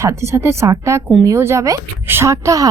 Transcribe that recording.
সাথে সাথে শাকটা কমেও যাবে। শাকটা।